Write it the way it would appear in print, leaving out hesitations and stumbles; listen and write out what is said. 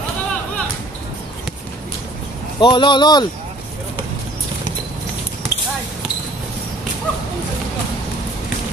Oh, lol, lol.